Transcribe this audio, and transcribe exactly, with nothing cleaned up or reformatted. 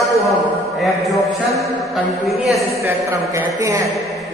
को हम absorption continuous spectrum कहते हैं।